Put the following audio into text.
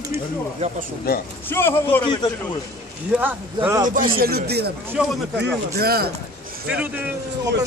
Я пошел. Що говорили ці люди? Я? Я не бачу, я людина. Що вони казали? Да. Ці люди.